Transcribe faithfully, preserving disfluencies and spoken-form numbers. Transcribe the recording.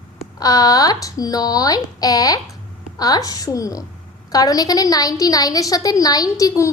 আট নয় এক আর শূন্য, কারণ এখানে নাইনটি নাইনের সাথে নাইনটি গুণ।